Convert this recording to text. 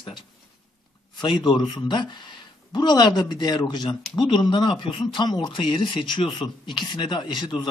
Sayı doğrusunda buralarda bir değer okuyacaksın. Bu durumda ne yapıyorsun? Tam orta yeri seçiyorsun. İkisine de eşit uzak.